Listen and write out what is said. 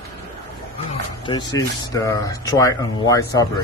This is the dry and white fabric.